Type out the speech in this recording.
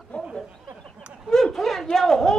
Hold it. You can't yell hold.